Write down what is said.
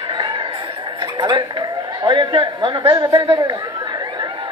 A ver, oye, es que... No, espérame, espérame, espérame.